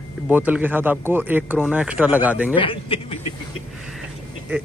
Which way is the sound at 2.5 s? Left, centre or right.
Centre.